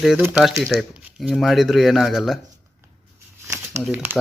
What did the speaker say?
ಇದು plastic type, ಹಿಂಗೆ ಮಾಡಿದರೂ ಏನಾಗಲ್ಲ ನೋಡಿ. ಇದು.